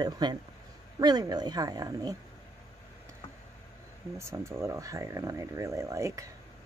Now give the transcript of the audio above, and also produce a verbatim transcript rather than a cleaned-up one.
It went really, really high on me. And this one's a little higher than I'd really like.